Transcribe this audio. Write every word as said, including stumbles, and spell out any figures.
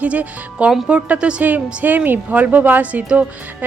যে কমফোর্টটা তো সেম সেমই ভলভো বাসই তো।